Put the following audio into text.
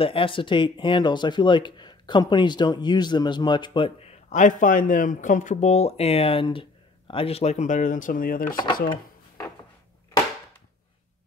The acetate handles, I feel like companies don't use them as much, but I find them comfortable and I just like them better than some of the others. So.